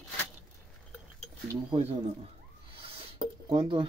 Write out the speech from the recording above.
Não foi isso não. Quando.